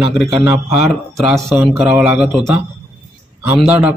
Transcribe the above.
नागरिकांना फार त्रास सहन करावा लागत होता. आमदार डॉ.